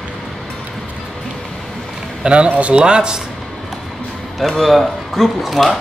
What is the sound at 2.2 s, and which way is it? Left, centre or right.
Speech, right.